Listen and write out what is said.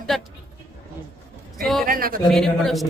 That. So మీరు ఇప్పుడు.